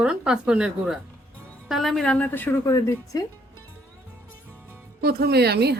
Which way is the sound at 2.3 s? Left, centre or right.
Left.